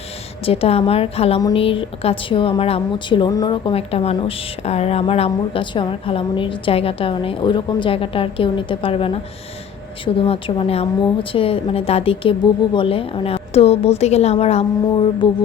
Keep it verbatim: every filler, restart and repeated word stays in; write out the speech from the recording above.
যেটা আমার খালামণির কাছেও আমার আম্মু ছিল অন্যরকম একটা মানুষ, আর আমার আম্মুর কাছেও আমার খালামণির জায়গাটা মানে ওই রকম জায়গাটা আর কেউ নিতে পারবে না। শুধুমাত্র মানে আম্মু হচ্ছে মানে দাদিকে বুবু বলে, মানে তো বলতে গেলে আমার আম্মুর বুবু।